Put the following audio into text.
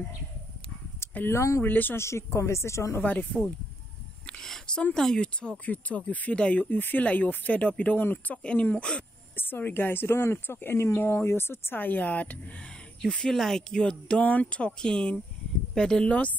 A long relationship conversation over the phone. Sometimes you talk, you talk, you feel like you're fed up, you don't want to talk anymore. Sorry guys, you don't want to talk anymore, you're so tired. You feel like you're done talking. But the Lord